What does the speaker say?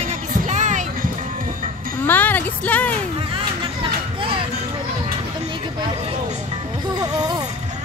Nag-slide. Ma, nag-slide. Ah, nakakit. Oo.